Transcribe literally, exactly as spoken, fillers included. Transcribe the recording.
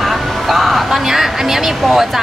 ก็ตอนนี้อันนี้มีโปรจ้ะ